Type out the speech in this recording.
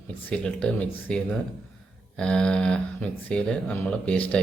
മിക്സിയിലിട്ട് മിക്സിയിൽ നമ്മൾ പേസ്റ്റാക്കി.